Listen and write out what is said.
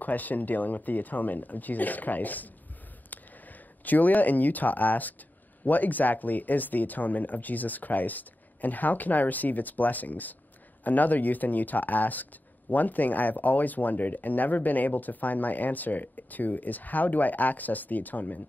Question dealing with the atonement of Jesus Christ. Julia in Utah asked, "What exactly is the atonement of Jesus Christ, and how can I receive its blessings?" Another youth in Utah asked, "One thing I have always wondered and never been able to find my answer to is how do I access the atonement?